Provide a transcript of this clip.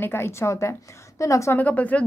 का इच्छा होता है, तो नक्स वोमिका।